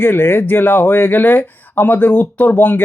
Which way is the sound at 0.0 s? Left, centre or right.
Left.